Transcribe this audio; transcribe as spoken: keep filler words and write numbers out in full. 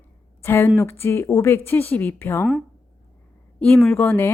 자연녹지 오백칠십이 평, 이 물건의